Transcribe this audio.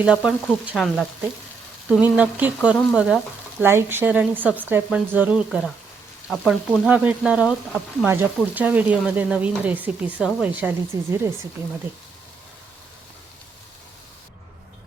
तिला पण खूप छान लागते. तुम्ही नक्की करून बघा. लाईक, शेअर आणि सबस्क्राईब पण जरूर करा. आपण पुन्हा भेटणार आहोत माझ्या पुढच्या व्हिडिओमध्ये नवीन रेसिपीसह, वैशालीज इझी रेसिपीमध्ये.